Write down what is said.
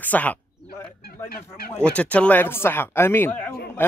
الصحة. الله ينفع مواليك. وتتا الله يعطيك الصحة، امين.